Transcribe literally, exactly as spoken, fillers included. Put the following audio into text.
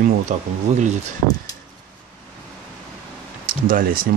Вот так он выглядит. Далее снимаем.